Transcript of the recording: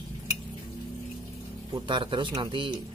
Putar terus nanti.